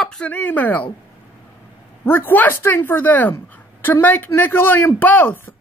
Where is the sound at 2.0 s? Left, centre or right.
Left.